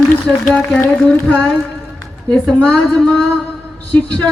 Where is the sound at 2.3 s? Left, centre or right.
Centre.